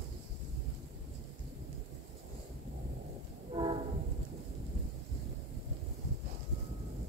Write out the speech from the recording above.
(no speech)